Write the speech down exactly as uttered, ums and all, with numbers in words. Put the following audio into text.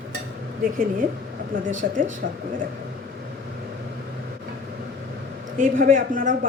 রেখে নিয়ে আপনাদের সাথে সার্ভ করে দেখাবো। এইভাবে আপনারাও।